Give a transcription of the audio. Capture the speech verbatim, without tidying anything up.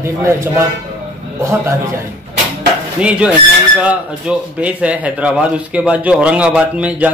देखना है जमात बहुत आगे जाएगी। नहीं, जो एम का जो बेस है हैदराबाद, उसके बाद जो औरंगाबाद में।